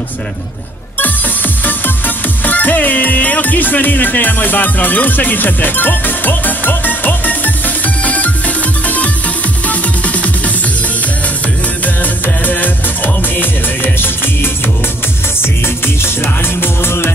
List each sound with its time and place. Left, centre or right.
1.6 s music: left
11.8 s music: left
16.6 s music: left